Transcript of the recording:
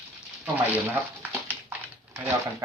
ก็ใหม่เอี่ยมนะครับ ไม่ได้เอากรร